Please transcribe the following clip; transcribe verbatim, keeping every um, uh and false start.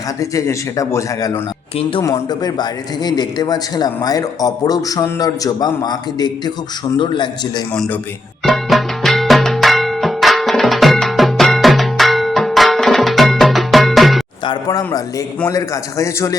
দেখাতে চেয়েছে সেটা বোঝা গেল না, কিন্তু মণ্ডপের বাইরে থেকেই দেখতে পাচ্ছিলাম মায়ের অপরূপ সৌন্দর্য বা মাকে দেখতে খুব সুন্দর লাগছিল এই মণ্ডপে। তারপর আমরা লেক মলের কাছাকাছি চলে।